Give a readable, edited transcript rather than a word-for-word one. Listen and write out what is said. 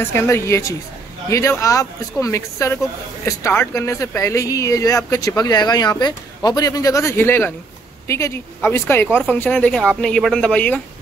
इसके अंदर ये चीज़, ये जब आप इसको मिक्सर को स्टार्ट करने से पहले ही ये जो है आपका चिपक जाएगा यहाँ पे और फिर अपनी जगह से हिलेगा नहीं, ठीक है जी। अब इसका एक और फंक्शन है, देखें आपने ये बटन दबाइएगा।